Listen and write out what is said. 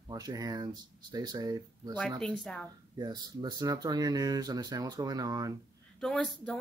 Wash your hands. Stay safe. Wipe things down. Yes. Listen up on your news. Understand what's going on. Don't